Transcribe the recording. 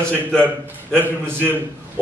Gerçekten hepimizin.